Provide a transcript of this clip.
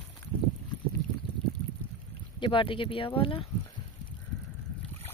یه بار دیگه بیا بالا.